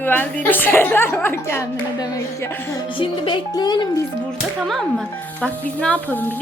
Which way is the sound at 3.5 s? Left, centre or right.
Left.